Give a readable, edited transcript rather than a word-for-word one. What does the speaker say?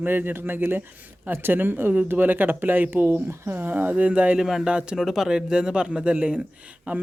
കഴിഞ്ഞിട്ടുണ്ടെങ്കിൽ അച്ഛനും ഇതുപോലെ കിടപ്പിലായി പോവും. അതെന്തായാലും വേണ്ട, അച്ഛനോട് പറയരുതെന്ന് പറഞ്ഞതല്ലേ. അമ്മ.